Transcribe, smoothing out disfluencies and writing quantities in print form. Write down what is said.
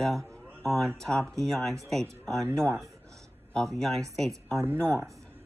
On top of the United States, on north of the United States, on north.